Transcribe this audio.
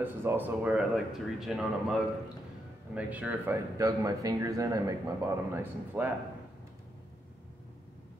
This is also where I like to reach in on a mug and make sure if I dug my fingers in, I make my bottom nice and flat.